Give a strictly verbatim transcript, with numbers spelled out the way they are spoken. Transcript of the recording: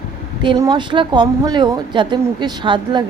তেল মশলা কম হলেও যাতে মুখে স্বাদ লাগে।